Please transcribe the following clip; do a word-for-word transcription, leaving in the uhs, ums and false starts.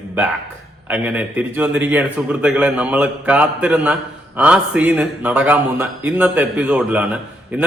Back. അങ്ങനെ തിരിച്ചു വന്നിരിക്കുകയാണ് സുഹൃത്തുക്കളെ. നമ്മൾ കാത്തിരുന്ന ആ സീന് നടക്കാൻ പോകുന്ന ഇന്നത്തെ എപ്പിസോഡിലാണ്. ഇന്നത്തെ.